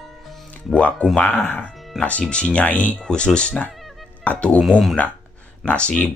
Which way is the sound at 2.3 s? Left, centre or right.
Left.